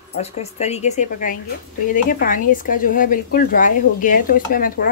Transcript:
और इसको इस तरीके से पकाएंगे। तो ये देखिए पानी इसका जो है बिल्कुल ड्राई हो गया है। तो इसमें मैं थोड़ा